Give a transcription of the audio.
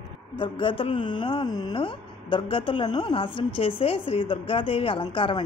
దుర్గతులను నాశనం చేసే శ్రీ దుర్గాదేవి అలంకారం.